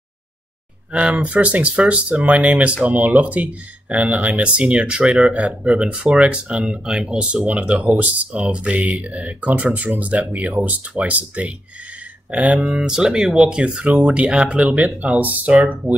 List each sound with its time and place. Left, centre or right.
0.9 s speech: centre
12.5 s speech: centre